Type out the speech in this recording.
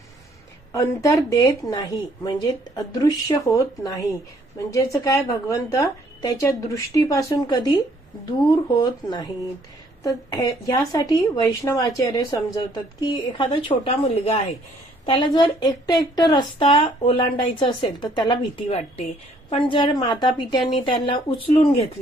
अंतर देत नाही, म्हणजे अदृश्य होत नाही. म्हणजेच काय, भगवंत त्याच्या दृष्टीपासून कधी दूर होत नाहीत. तर ह्यासाठी वैष्णव आचार्य समजवतात की एखादा छोटा मुलगा आहे, त्याला जर एकटं एकटं रस्ता ओलांडायचा असेल तर त्याला भीती वाटते, पण जर माता पित्यांनी त्यांना उचलून घेतलं.